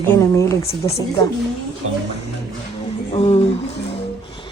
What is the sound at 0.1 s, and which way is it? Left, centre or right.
Speech, centre.